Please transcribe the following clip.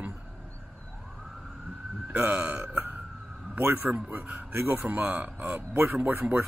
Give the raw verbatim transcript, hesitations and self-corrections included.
uh, boyfriend, they go from, uh, uh, boyfriend, boyfriend, boyfriend.